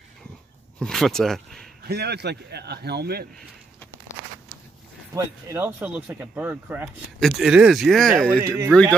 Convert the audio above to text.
What's that? I know it's like a helmet, but it also looks like a bird crash. It is, yeah. It really